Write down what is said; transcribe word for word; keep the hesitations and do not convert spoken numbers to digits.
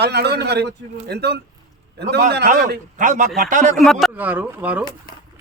వాళ్ళని అడగండి మరి ఎంత ఉంది ఎంత ఉంది అని అడగండి. కాదు, మాకు పట్టా లేకుండా గారు వారు.